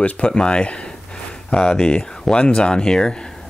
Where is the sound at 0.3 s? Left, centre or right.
Left.